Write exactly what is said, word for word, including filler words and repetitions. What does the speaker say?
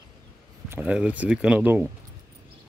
Айде да се вика надолу.